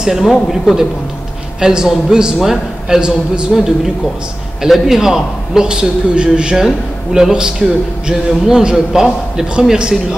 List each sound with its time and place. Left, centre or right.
0.0 s speech: centre
1.6 s a man's voice: centre